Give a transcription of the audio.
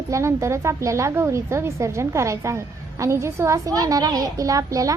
घेतल्यानंतरच आपल्याला गौरीचं विसर्जन करायचं आहे. आणि जी सुवासिनी येणार आहे तिला आपल्याला.